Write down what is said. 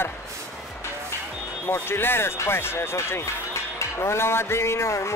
Mochileros, pues, eso sí. No es lo más divino del mundo.